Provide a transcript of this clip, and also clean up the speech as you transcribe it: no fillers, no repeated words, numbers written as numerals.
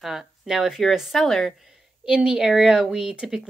Now, if you're a seller in the area, we typically